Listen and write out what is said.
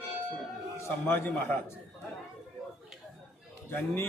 संभाजी महाराज ज्यांनी.